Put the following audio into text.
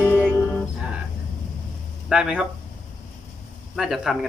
ง ได้ไหมครับ น่าจะทันกัน